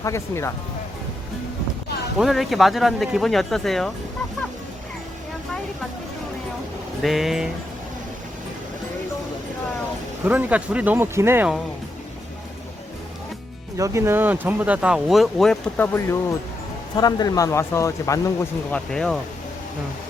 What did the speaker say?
하겠습니다. 오늘 이렇게 맞으러 왔는데 기분이 어떠세요? 그냥 빨리 맞고 싶네요. 네. 너무 길어요. 그러니까 줄이 너무 기네요. 여기는 전부 다 OFW 사람들만 와서 이제 맞는 곳인 것 같아요.